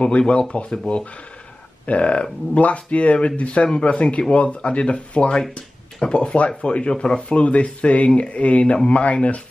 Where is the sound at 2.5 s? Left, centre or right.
Left.